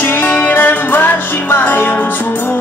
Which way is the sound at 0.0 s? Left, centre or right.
Left.